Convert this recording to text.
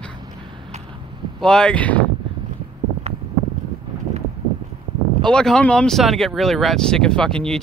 Like, I'm starting to get really rat sick of fucking YouTube.